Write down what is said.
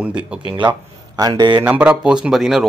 உண்டு, ஓகேங்களா? And number of போஸ்ட்னு பார்த்தீங்கன்னா.